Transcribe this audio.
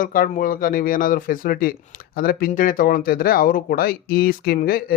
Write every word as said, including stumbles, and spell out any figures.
Card ಮೂಲಕ ನೀವು ಏನಾದರೂ ಫೆಸಿಲಿಟಿ ಅಂದರೆ ಪಿಂಚಣಿ ತೊಗೊಳಂತಿದ್ರೆ ಅವರು ಕೂಡ ಈ ಸ್ಕೀಮ್ಗೆ.